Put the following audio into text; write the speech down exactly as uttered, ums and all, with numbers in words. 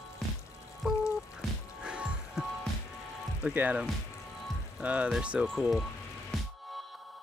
Boop. Look at them. Uh, they're so cool.